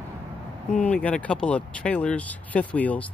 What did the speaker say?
We got a couple of trailers, fifth wheels.